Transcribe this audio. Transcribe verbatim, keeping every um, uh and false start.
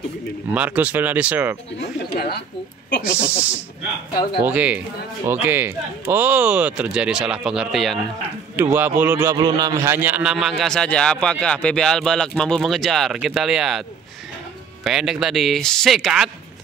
Marcus Fernaldi serve. Oke, oke. Oh, terjadi salah pengertian. dua puluh dua puluh enam, hanya enam angka saja. Apakah P B Al Balak mampu mengejar? Kita lihat. Pendek tadi, sikat.